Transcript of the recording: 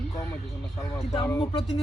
কম হইতেছে না সালমা। কিন্তু আম্মু প্রতিনিয়ত।